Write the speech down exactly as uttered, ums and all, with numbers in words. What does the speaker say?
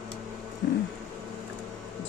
Hmm.